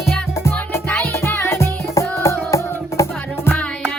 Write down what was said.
মন কাইরা নিছো, বড় মায়া।